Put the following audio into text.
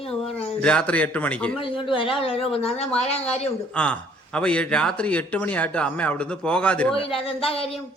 രാത്രി 8 മണിക്ക്. നമ്മൾ ഇങ്ങോട്ട് വരാനുള്ളോ വന്നാൽ മാറാൻ കാര്യമുണ്ട്. ആ, അപ്പൊ ഈ രാത്രി 8 മണിയായിട്ട് അമ്മ അവിടുന്ന് പോകാതിരുന്നു. പോയില്ല, അതെന്താ കാര്യം?